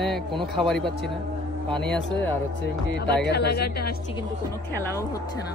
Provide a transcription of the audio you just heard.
কোনো খাবারই পাচ্ছি না, পানি আছে আর হচ্ছে কি টাইগার। খেলাঘাটে আসছি কিন্তু কোনো খেলাও হচ্ছে না।